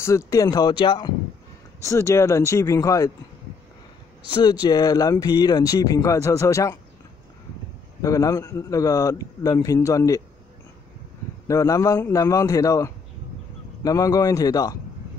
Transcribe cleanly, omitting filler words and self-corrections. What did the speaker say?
是电头加四节冷气平快，四节蓝皮冷气平快车车厢，那个冷平专列，那个南方铁道，南方公园铁道。